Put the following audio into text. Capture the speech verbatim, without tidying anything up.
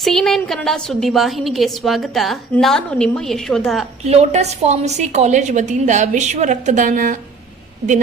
C nine Kannada ಸುದ್ದಿವಾಹಿನಿಗೆ ಸ್ವಾಗತ. ನಾನು ನಿಮ್ಮ ಯಶೋಧ. Lotus pharmacy college ವತಿಯಿಂದ ವಿಶ್ವ ರಕ್ತದಾನ.